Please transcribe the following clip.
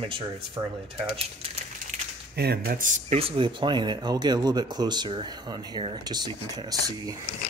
Make sure it's firmly attached. And that's basically applying it. I'll get a little bit closer on here just so you can kind of see.